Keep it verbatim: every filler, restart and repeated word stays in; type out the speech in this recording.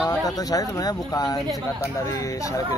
T T Syarif sebenarnya bukan singkatan dari Syarif.